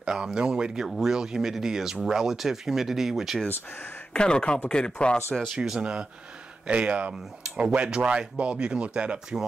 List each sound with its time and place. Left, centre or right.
0.0 s speech: centre
4.1 s speech: centre
5.8 s speech: right
7.4 s a sound: centre
7.7 s speech: right